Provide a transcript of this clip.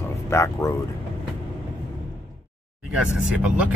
of Backroad. You guys can see it, but look